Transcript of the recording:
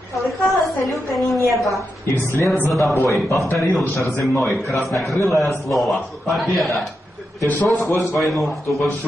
Полыхало салютами небо. И вслед за тобой повторил шар земной краснокрылое слово «Победа!». Ты шел сквозь войну в ту большую.